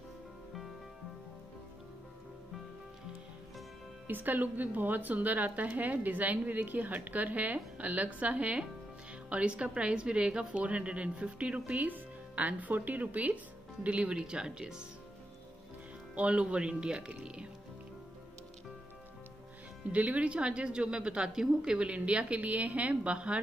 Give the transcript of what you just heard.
इसका लुक भी बहुत सुंदर आता है, डिज़ाइन भी देखिए हटकर है, अलग सा है। और इसका प्राइस भी रहेगा 450 rupees and 40 rupees delivery charges all over India के लिए। डिलीवरी चार्जेस जो मैं बताती हूँ केवल इंडिया के लिए हैं, बाहर।